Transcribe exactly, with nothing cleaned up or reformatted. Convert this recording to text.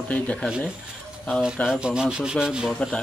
দেখা যায়। আৰু তাৰ প্ৰমাণস্বৰূপে বৰপেটা।